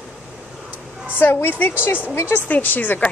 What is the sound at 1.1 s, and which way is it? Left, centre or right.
Speech, left.